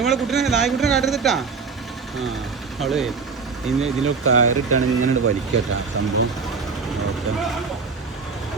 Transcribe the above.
നമ്മളെ കുട്ടീനെ, നായ്ക്കുട്ടിനെ കാട്ടരുതിട്ടാ. ആ, അവള് ഇതിനെ കയറിട്ടാണ് ഇങ്ങനെ വലിക്കട്ടാ സംഭവം. നോക്കാം.